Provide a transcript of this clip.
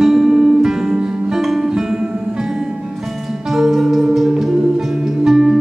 (no speech)